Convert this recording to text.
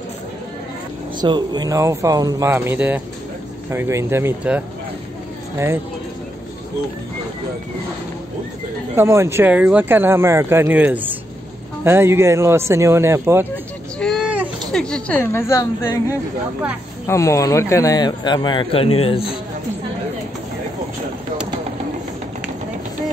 So we now found mommy there, and we're going to meet her. Right? Come on, Cherry, what kind of American you is? Huh? You getting lost in your own airport? Something. Come on, what kind of American you is?